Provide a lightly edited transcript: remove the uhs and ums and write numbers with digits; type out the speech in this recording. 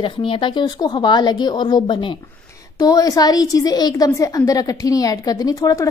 रखनी है ताकि उसको हवा लगे और वो बने। तो ये सारी चीज़ें एकदम से अंदर इकट्ठी नहीं ऐड कर देनी, थोड़ा थोड़ा।